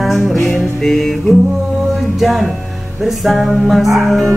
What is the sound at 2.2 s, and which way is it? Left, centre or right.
Music, centre.